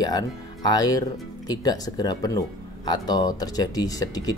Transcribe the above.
Air tidak segera penuh atau terjadi sedikit.